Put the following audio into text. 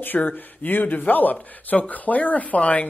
You developed. So clarifying